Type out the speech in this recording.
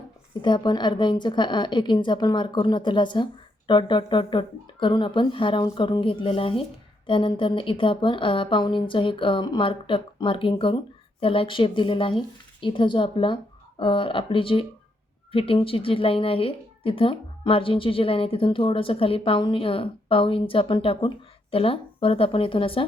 इथं आपण अर्धा इंच 1 इंच आपण मार्क करून त्याला असा dot dot dot dot करून आपण हा राऊंड करून घेतलेला आहे. त्यानंतर इथं आपण 0.75 इंच हे मार्किंग करून त्याला एक शेप दिलेला आहे. इथं जो आपली जी फिटिंगची जी लाईन आहे तिथं मार्जिनची जी लाईन आहे तिथून थोडंसं खाली पाव इंच आपण टाकून त्याला परत आपण इथून असा.